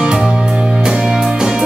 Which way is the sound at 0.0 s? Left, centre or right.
Centre.